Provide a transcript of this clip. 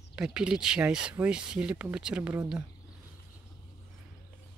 Попили чай свой, съели по бутерброду.